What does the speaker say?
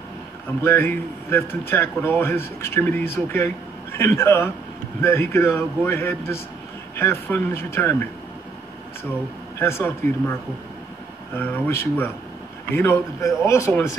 I'm glad he left intact with all his extremities, okay? And that he could go ahead and just have fun in his retirement. So hats off to you, DeMarco. I wish you well. And, you know, I also want to say